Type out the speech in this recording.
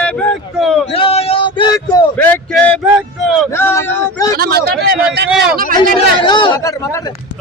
ಬೇಕು. ನ್ಯಾಯ ಬೇಕು. ಬೇಕೇ ಬೇಕು. ನ್ಯಾಯ ಬೇಕು.